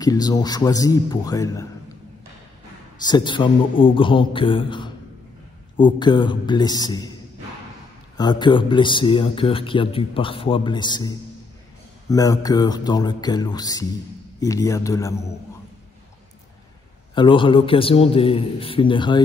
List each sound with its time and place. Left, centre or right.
0.0 s speech: centre
3.1 s speech: centre
8.2 s speech: centre
17.1 s speech: centre